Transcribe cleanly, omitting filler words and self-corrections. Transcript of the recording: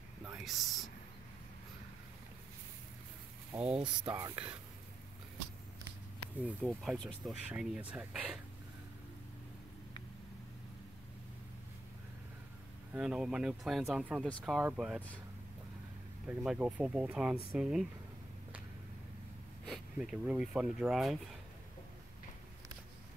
Nice. All stock. Even the dual pipes are still shiny as heck. I don't know what my new plans are in front of this car, but I think I might go full bolt-on soon. Make it really fun to drive.